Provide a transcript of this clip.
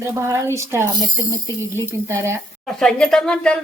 ಅಂದ್ರೆ ಬಹಳ ಇಷ್ಟ. ಮೆತ್ತಗ್ ಮೆತ್ತಗ್ ಇಡ್ಲಿ ತಿಂತಾರೆ. ಸಂಗೀತಮ್ಮ.